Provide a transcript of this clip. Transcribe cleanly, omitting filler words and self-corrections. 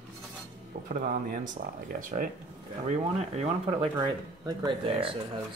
We'll put it on the end slot, I guess, right? Yeah. Where you want it? Or you want to put it like right there. So it has.